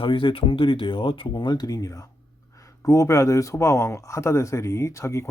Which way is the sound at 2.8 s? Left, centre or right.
Left.